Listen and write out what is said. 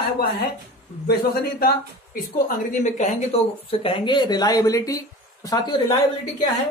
है वह है विश्वसनीयता। इसको अंग्रेजी में कहेंगे तो उसे कहेंगे रिलायबिलिटी। तो साथियों रिलायबिलिटी क्या है?